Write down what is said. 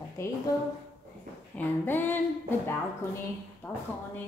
A table, and then the balcony, balcony.